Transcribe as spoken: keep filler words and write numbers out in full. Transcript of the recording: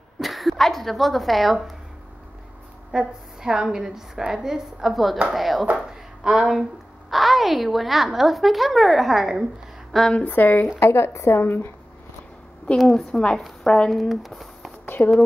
I did a vlogger fail. That's how I'm gonna describe this, a vlogger fail. Um, I went out and I left my camera at home. Um, so I got some things for my friends, two little